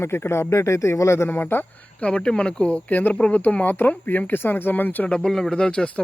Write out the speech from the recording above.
మనకి ఇక్కడ అప్డేట్ అయితే ఇవ్వలేదన్నమాట. కాబట్టి మనకు కేంద్ర ప్రభుత్వం మాత్రం పిఎం కిసాన్కి సంబంధించిన డబ్బులను విడుదల చేస్తూ.